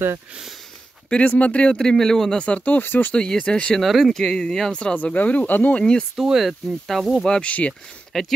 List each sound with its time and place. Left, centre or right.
1.1 s speech: left
1.8 s speech: centre
2.4 s speech: left
2.8 s speech: left
3.2 s speech: centre
3.8 s speech: centre
4.1 s speech: centre
4.9 s speech: left
5.8 s speech: left
6.1 s speech: centre
7.2 s speech: centre
8.1 s speech: centre